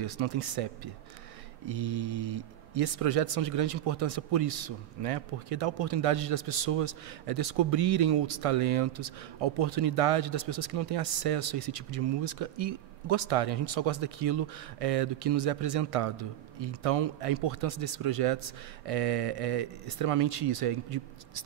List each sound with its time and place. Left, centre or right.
0.0 s speech: right
1.7 s speech: right